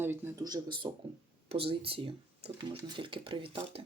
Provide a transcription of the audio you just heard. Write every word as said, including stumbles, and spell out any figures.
Навіть не дуже високу позицію. Тут можна тільки привітати.